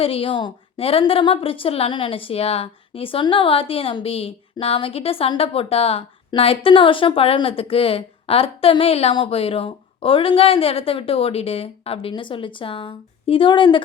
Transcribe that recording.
பேரையும் நிரந்தரமாக பிரிச்சிடலான்னு நினச்சியா? நீ சொன்ன வார்த்தையை நம்பி நான் அவன்கிட்ட சண்டை போட்டா நான் எத்தனை வருஷம் பழகுனதுக்கு அர்த்தமே இல்லாமல் போயிடும். ஒழுங்காக இந்த இடத்த விட்டு ஓடிடு அப்படின்னு சொல்லிச்சான். இதோட இந்த.